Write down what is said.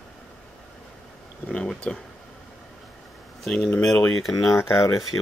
You know, with the thing in the middle you can knock out if you